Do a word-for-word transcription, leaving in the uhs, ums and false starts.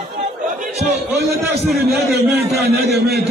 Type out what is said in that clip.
So onye tasịrị na ya ga-eme nke a, na ya ga-eme nke.